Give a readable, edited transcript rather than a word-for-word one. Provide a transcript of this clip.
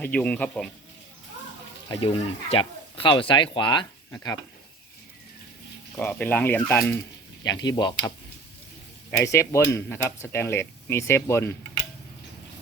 พยุงครับผม พยุงจับเข้าซ้ายขวานะครับ ก็เป็นรางเหลี่ยมตันอย่างที่บอกครับ ไก safe บนนะครับสแตนเลสมี safe บน